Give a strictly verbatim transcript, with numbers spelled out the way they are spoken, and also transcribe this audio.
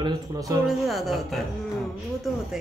थोड़ा सा थोड़ा सा ज़्यादा होता है। हम्म, वो तो होता ही।